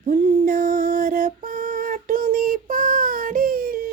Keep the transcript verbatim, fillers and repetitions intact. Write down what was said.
പുന്നാര പാട്ടു നീ പാടിയില്ലേ.